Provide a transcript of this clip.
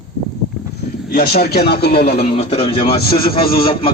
Yaşarken akıllı olalım muhterem cemaat. Sözü fazla uzatmak.